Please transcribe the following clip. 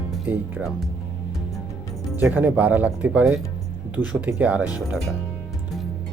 এই গ্রাম, যেখানে ভাড়া লাগতে পারে 200 থেকে 250 টাকা।